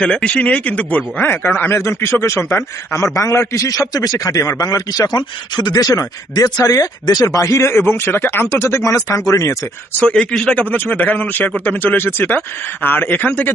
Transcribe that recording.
ছেলে কৃষি নিয়েই কিন্তু বলবো, হ্যাঁ, কারণ আমি একজন কৃষকের সন্তান। আমার বাংলার কৃষি সবচেয়ে বেশি খাঁটি। আমার বাংলার কৃষি এখন শুধু দেশে নয়, দেশ ছাড়িয়ে দেশের বাহিরে এবং সেটাকে আন্তর্জাতিক মানে স্থান করে নিয়েছে। সো এই কৃষিটাকে আপনাদের সঙ্গে দেখার জন্য শেয়ার করতে আমি চলে এসেছি এটা। আর এখান থেকে।